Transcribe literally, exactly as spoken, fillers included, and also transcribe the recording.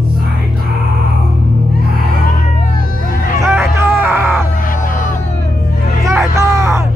Satan! Satan!